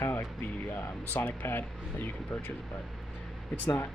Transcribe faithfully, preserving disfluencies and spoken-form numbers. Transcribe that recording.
Kind of like the um, Sonic pad that you can purchase, but it's not.